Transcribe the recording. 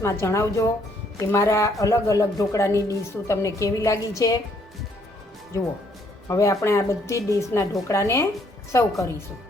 માં જણાવજો કે મારા અલગ અલગ ઢોકળાની ડીશો તમને કેવી લાગી છે. જુઓ, હવે આપણે આ બધી ડીશના ઢોકળાને સર્વ કરીશું.